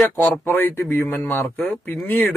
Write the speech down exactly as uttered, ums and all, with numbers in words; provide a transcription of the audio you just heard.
Corporate ഭീമന്മാർക്ക് പിന്നീട്.